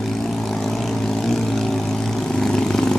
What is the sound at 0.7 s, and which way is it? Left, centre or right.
Vehicle, centre.